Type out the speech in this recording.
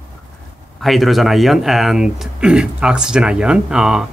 Hydrogen ion and oxygen ion.